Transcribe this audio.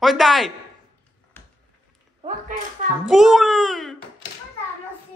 Oi, dai! Gol!